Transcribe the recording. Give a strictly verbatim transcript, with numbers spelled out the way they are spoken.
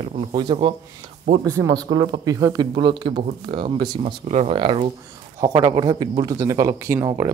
Available হৈ যাব। বহুত বেছি মাস্কুলাৰ পাপি হয়, পিটবুলতকৈ বহুত বেছি মাস্কুলাৰ হয় আৰু শকত আৱত হয়। পিটবুলটো তেনেকুৱা অলপ ক্ষীণ হ'ব পাৰে।